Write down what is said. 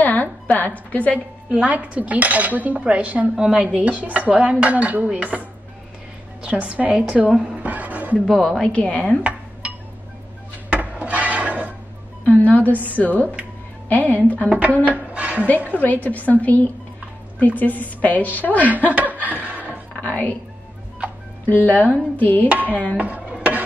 But because I like to give a good impression on my dishes, what I'm gonna do is transfer it to the bowl again. Another soup, and I'm gonna decorate with something that is special. I learned this and